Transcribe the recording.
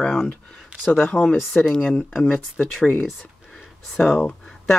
So the home is sitting in amidst the trees. So that